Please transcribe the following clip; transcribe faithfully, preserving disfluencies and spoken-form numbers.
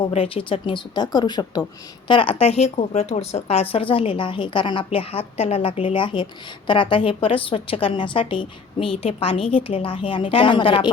खोबऱ्याची चटणीसुद्धा करू शकतो. तर आता हे खोबरं थोडंसं काळसर झालेलं आहे, कारण आपले हात त्याला लागलेले आहेत. तर आता हे परत स्वच्छ करण्यासाठी मी इथे पाणी घेतलेलं आहे आणि त्यानंतर.